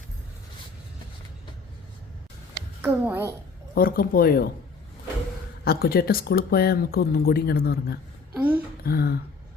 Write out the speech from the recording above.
ഉറക്കം പോയോ? അക്കുചേട്ടൻ സ്കൂളിൽ പോയാൽ നമുക്ക് ഒന്നും കൂടി കിടന്നുറങ്ങാം. ആ.